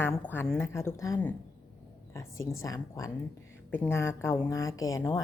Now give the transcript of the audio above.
ามขวัญนะคะ ทุกท่าน ค่ะสิงห์สามขวัญเป็นงาเก่างาแก่เนาะ